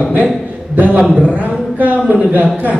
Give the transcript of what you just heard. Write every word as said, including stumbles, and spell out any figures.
Dalam rangka menegakkan.